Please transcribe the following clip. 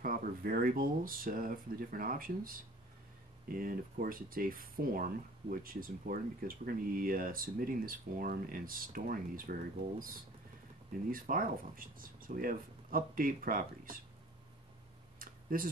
Proper variables for the different options. And of course it's a form, which is important because we're going to be submitting this form and storing these variables in these file functions. So we have update properties. This is